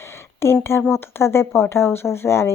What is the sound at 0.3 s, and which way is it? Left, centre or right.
Speech, left.